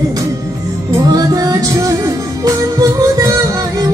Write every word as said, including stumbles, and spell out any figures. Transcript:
我的唇吻不到爱。